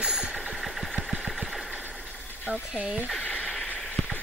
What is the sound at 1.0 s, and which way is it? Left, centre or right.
Engine, centre.